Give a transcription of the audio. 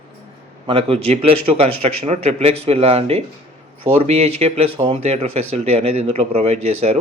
మనకు G+2 construction, triplex villa అండి. 4 BHK plus home theatre facility అనేది ఇందులో ప్రొవైడ్ చేశారు.